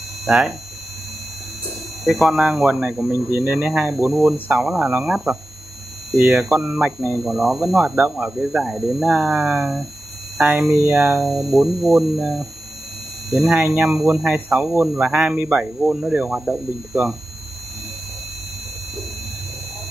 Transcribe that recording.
Đấy, cái con nguồn này của mình thì lên đến 24V 6 là nó ngắt rồi. Thì con mạch này của nó vẫn hoạt động ở cái giải đến 24V đến 25V, 26V và 27V nó đều hoạt động bình thường.